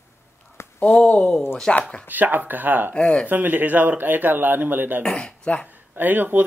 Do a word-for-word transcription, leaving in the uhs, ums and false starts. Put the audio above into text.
Oo shacabka. Shacabka, haa. Eh. Family xiisaha warka ayagaa la ani malay dhaabi. Sax. Ayaga kuwada.